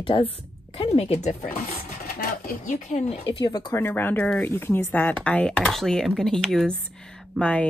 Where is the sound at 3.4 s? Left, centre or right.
Left.